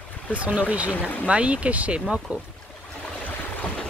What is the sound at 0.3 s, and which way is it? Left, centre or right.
Speech, right.